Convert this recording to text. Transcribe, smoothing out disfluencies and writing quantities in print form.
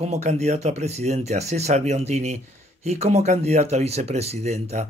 Como candidato a presidente a César Biondini y como candidata a vicepresidenta